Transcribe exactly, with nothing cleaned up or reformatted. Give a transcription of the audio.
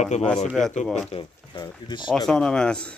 Mas'uliyati bor. Oson emas.